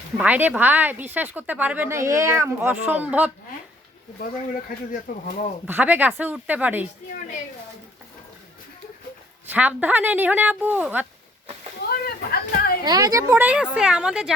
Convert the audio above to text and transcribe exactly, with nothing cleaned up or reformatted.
ভাইরে ভাই, বিশ্বাস করতে পারবেন না, এ অসম্ভব বাদামগুলো খাইতে যে এত ভালো ভাবে গাছে উঠতে পারে। সাবধানে নিহনে আব্বু, এই যে পড়ে গেছে আমাদের।